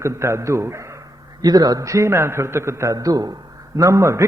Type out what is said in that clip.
ಹೇಳ್ತಕ್ಕಂಥದ್ದು, ಇದರ ಅಧ್ಯಯನ ಅಂತ ಹೇಳ್ತಕ್ಕಂಥದ್ದು ನಮ್ಮ.